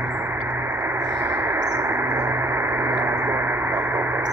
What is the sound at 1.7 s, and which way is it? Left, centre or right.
Bird, right.